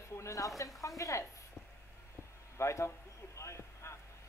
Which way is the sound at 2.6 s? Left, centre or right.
Left.